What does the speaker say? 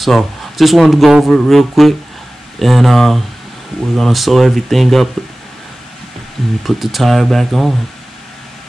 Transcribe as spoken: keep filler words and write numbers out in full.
So just wanted to go over it real quick, and uh, we're gonna sew everything up and put the tire back on.